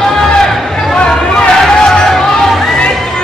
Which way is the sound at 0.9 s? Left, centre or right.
Left.